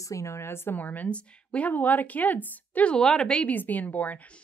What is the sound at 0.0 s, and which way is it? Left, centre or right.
Speech, left.